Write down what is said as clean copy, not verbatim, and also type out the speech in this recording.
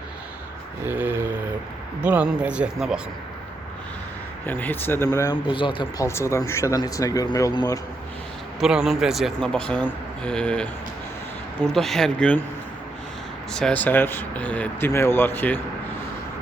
Buranın vəziyyətinə baxın. Yəni heç nə demirəm, bu zaten palçıqdan, şüşədən heç nə görmək olmur. Buranın vəziyyətinə baxın. Burada hər gün səhər-səhər demək olar ki,